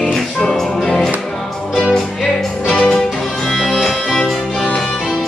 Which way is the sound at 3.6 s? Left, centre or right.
Centre.